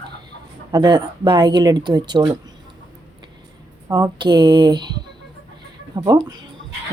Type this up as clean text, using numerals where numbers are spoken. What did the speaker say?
അത് ബാഗിലെടുത്ത് വെച്ചോളും. ഓക്കേ, അപ്പോൾ.